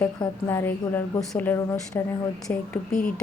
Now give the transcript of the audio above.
খতনা, regular গোসলের অনুষ্ঠানে হচ্ছে একটু পিঁড়িটা।